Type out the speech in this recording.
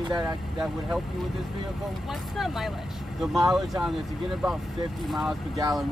That would help you with this vehicle? What's the mileage? The mileage on this, you get about 50 miles per gallon.